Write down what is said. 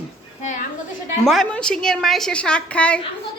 হ্যাঁ, আমগো দেশে ডাল। ময়মনসিংহের মাইসে শাক খায়। আমগো।